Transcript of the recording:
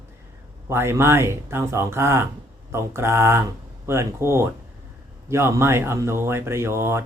ไฟไหม้ทั้งสองข้าง ตรงกลาง เปื้อนคูด ย่อมไม่อำนวยประโยชน์